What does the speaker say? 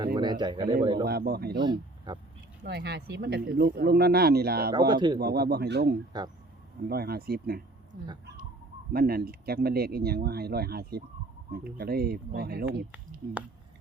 บ่แน่ใจก็เลยบ่ได้ลง บอกว่าบ่ให้ลง 150มันก็ถือ ลุงหน้านี่ล่ะ เอาก็ถือ บอกว่าบ่ให้ลง ครับ อัน150นะ ครับ มันนั่นจักมันเลขอีหยังว่าให้150ก็เลยบ่ให้ลง